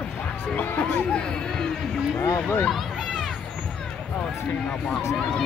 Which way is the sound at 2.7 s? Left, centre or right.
Centre.